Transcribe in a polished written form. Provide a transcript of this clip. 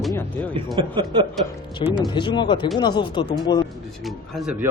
돈이 안 돼요 이거. 저희는 대중화가 되고 나서부터 돈 버는. 우리 지금 한샘.